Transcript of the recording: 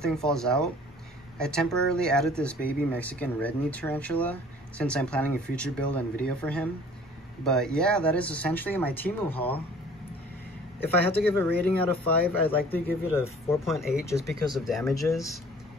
Thing falls out. I temporarily added this baby Mexican Redknee tarantula since I'm planning a future build and video for him. But yeah, that is essentially my Temu haul. If I had to give a rating out of 5, I'd likely give it a 4.8 just because of damages.